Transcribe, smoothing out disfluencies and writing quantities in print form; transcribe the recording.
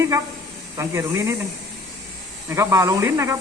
ครับ สังเกตตรงนี้นิดนึง นะครับบ่าลงลิ้นนะครับ